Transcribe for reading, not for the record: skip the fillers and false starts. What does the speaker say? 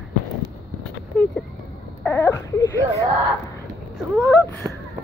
Ik weet het echt niet. Wat?